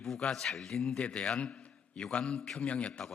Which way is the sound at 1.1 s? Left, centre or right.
Centre.